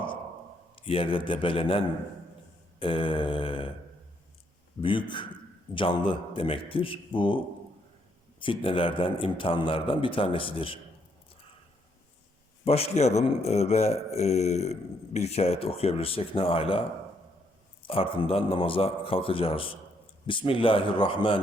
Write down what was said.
Yerde debelenen büyük canlı demektir. Bu fitnelerden, imtihanlardan bir tanesidir. Başlayalım ve bir iki ayet okuyabilirsek ne âlâ. Ardından namaza kalkacağız. Bismillahirrahmanirrahim.